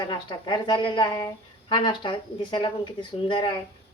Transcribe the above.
नाश्ता तयार झालेला आहे. हा नाश्ता दिसायला पण किती सुंदर आहे.